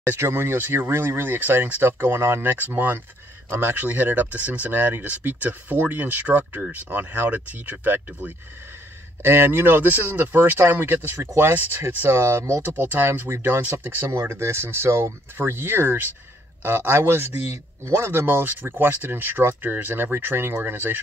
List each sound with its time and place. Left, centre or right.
0.0 s a man's voice: right
3.7 s a man's voice: right
12.6 s a man's voice: right
15.3 s a man's voice: right